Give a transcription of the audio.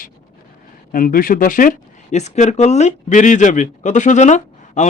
210-এর square করলেই বেরিয়ে যাবে। কত সোজা না?